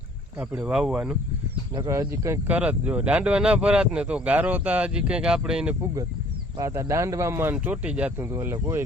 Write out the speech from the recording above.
આપણે વાવવાનું, નકર હજી કંઈક કરત. જો દાંડવા ના ભરાત ને તો ગારો તા હજી કંઈક આપણે એને પૂગત. આ દાંડવામાં ચોટી જતું હતું એટલે કોઈ.